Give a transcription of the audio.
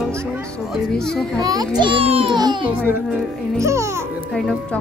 Also, so baby is so happy. Generally we don't provide her any kind of chocolate.